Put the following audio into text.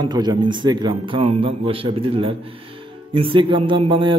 Hocam Instagram kanalından ulaşabilirler. Instagram'dan bana